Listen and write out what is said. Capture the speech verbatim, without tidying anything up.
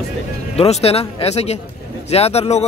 दुरुस्त है ना? ऐसे ही ज़्यादातर लोग।